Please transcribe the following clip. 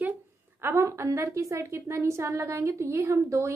है। अब हम अंदर की साइड कितना निशान लगाएंगे, तो ये हम 2